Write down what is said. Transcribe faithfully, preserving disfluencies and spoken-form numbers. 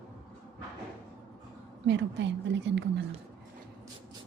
Meron pa yan. Balikan ko na lang.